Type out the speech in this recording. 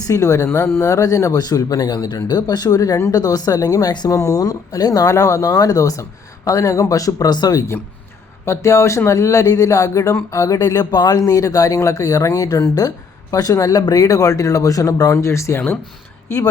സിയിൽ വരുന്ന നിറജന പശു വിൽപ്പനയ്ക്ക് വന്നിട്ടുണ്ട്. പശു ഒരു 2 ദിവസം അല്ലെങ്കിൽ മാക്സിമം 3 അല്ലെങ്കിൽ 4 ദിവസം അതിനകം പശു പ്രസവിക്കും. അപ്പം അത്യാവശ്യം നല്ല രീതിയിൽ അകിടിൽ പാൽ നീര് കാര്യങ്ങളൊക്കെ ഇറങ്ങിയിട്ടുണ്ട്. പശു നല്ല ബ്രീഡ് ക്വാളിറ്റിയിലുള്ള പശുവാണ്, ബ്രൗൺ ജേഴ്സിയാണ്. ഈ.